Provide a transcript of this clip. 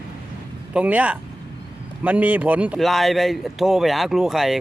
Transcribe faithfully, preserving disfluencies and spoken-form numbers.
ตรงเนี้ย มันมีผลไลน์ไปโทรไปหาครูไข่